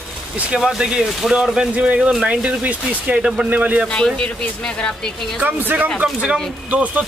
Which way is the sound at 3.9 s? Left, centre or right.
Centre.